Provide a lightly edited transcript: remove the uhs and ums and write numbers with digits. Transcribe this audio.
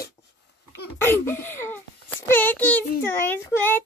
Spooky Stories with